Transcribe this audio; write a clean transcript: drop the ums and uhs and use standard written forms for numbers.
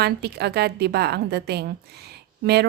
Romantic agad, 'di ba, ang dating. Meron.